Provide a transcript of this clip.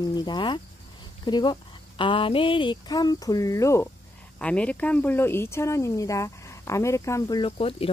입니다. 그리고 아메리칸 블루, 아메리칸 블루 2,000원입니다. 아메리칸 블루 꽃.